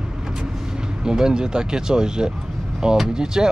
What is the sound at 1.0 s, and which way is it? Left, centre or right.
Speech, centre.